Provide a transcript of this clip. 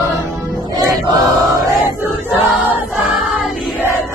De pobre su choza, libertad.